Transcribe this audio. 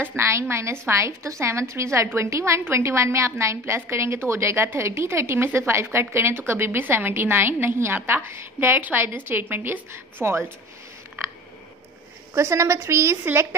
9 minus 5, तो 7 3 are 21, 21 में आप 9 प्लस करेंगे तो हो जाएगा 30, 30 में से 5 कट करें तो कभी भी 79 नहीं आता। That's why this statement is false. Question number 3, select.